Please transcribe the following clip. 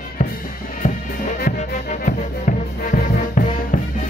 (no speech)